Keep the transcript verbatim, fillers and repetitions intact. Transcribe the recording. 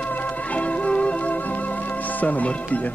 Sana Martia.